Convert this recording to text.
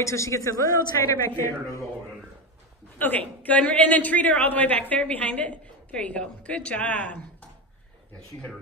Till she gets a little tighter back there. Her nose all the way under. Okay, good. And then treat her all the way back there behind it. There you go. Good job. Yeah, she had her.